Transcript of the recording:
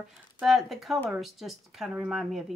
But the colors just kind of remind me of